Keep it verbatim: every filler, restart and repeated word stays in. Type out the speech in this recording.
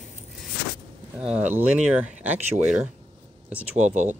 Uh, linear actuator. It's a twelve volt.